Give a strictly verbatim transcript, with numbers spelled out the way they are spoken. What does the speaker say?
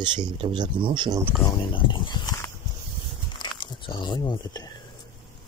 To see if there was any mushrooms growing in that thing. That's all I wanted to.